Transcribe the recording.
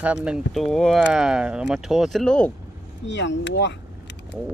ครับหนึ่งตัวเอามาโชว์สิลูก เอี่ยงวะ โอ้